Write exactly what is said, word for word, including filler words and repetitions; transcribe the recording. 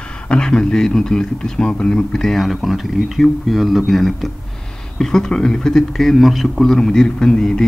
أنا أحمد زايد وأنتم دلوقتي بتسمعوا البرنامج بتاعي على قناة اليوتيوب. يلا بينا نبدأ. في الفترة اللي فاتت كان مارسيل كولر مدير فني.